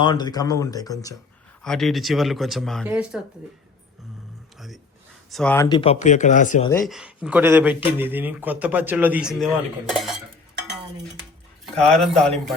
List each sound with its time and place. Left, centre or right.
0.0 s speech: centre
5.3 s speech: centre; by 6.7 s left
6.8 s speech: centre
11.8 s speech: centre